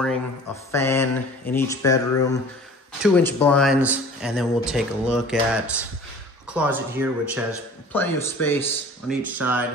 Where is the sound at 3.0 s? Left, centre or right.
Centre.